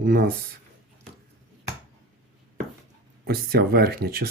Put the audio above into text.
У нас ось ця верхня частина.